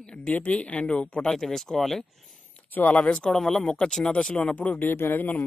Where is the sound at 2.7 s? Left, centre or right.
Left.